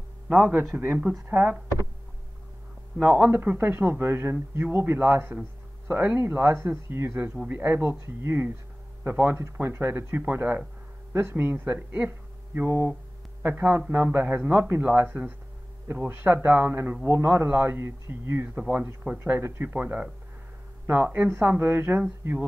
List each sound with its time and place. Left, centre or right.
0.3 s a man's voice: centre
3.0 s a man's voice: centre
3.3 s speech: right
18.6 s speech: centre